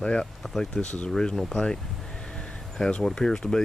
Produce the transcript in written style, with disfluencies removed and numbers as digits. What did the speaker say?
That, I think this is original paint. Has what appears to be